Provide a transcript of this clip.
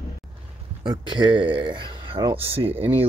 Okay, I don't see any